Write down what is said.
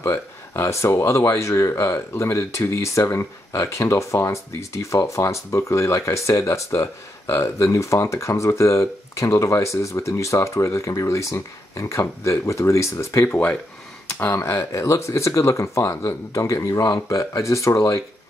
But so otherwise you're limited to these 7 Kindle fonts, these default fonts. The Bookerly, like I said, that's the new font that comes with the Kindle devices, with the new software that can be releasing and with the release of this Paperwhite. It's a good looking font, don't get me wrong, but I just sort of like